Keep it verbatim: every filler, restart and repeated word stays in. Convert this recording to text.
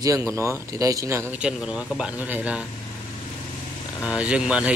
Riêng của nó thì đây chính là các cái chân của nó, các bạn có thể là à, dừng màn hình.